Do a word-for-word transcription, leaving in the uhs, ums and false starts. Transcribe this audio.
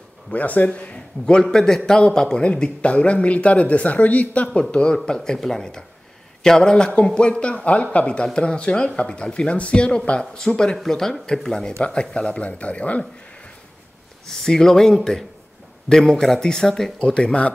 Voy a hacer golpes de Estado para poner dictaduras militares desarrollistas por todo el planeta, que abran las compuertas al capital transnacional, capital financiero, para superexplotar el planeta a escala planetaria, ¿vale? Siglo veinte, democratízate o te mato.